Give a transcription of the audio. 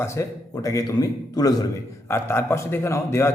আছে ওটাকে তুমি তুলে ধরবে। আর তার পাশে দেখে নাও দেওয়া।